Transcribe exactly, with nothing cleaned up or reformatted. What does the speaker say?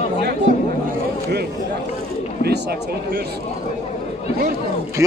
Besh sakson to'rt.